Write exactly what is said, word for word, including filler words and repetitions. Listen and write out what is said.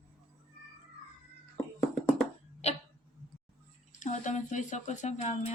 એક હવે તમે જોઈ શકો છો કે આ મેં.